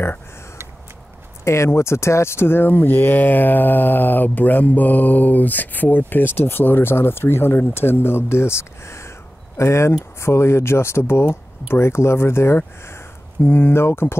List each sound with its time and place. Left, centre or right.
1.4 s speech: left